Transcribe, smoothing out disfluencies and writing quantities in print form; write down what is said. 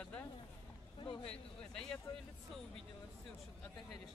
Да? Много, это, я твое лицо увидела, все, что, а ты говоришь,